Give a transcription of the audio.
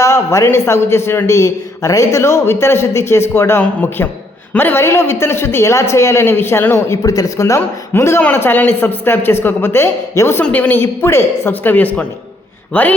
వరిని సాగు చేసేటువంటి రైతులు విత్తన శుద్ధి చేసుకోవడం ముఖ్యం. మరి వరిలో విత్తన శుద్ధి ఎలా చేయాలి అనే విషయాలను ఇప్పుడు తెలుసుకుందాం. ముందుగా మన ఛానల్ని సబ్స్క్రైబ్ చేసుకోకపోతే వ్యవసాయం టీవీని ఇప్పుడే సబ్స్క్రైబ్ చేసుకోండి. వరి.